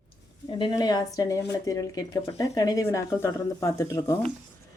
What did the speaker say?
இடைநிலை ஆசிரியர் நியமன தேர்வில் கேட்கப்பட்ட கணித வினாக்கள் தொடர்ந்து பார்த்துட்ருக்கோம்.